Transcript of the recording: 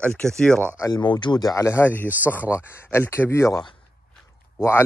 الكثيرة الموجودة على هذه الصخرة الكبيرة وعلى.